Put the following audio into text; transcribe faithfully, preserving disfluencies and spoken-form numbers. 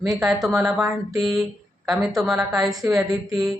मी काय तुम्हाला भांडते का? मी तुम्हाला काय शिव्या देते?